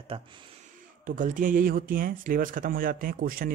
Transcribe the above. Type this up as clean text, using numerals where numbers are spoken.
तो गलतियाँ यही होती हैं, सिलेबस ख़त्म हो जाते हैं, क्वेश्चन।